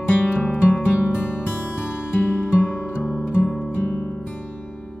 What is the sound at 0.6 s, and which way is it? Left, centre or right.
Music, left.